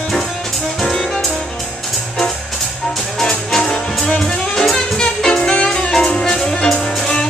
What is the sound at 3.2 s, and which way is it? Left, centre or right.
Music, centre.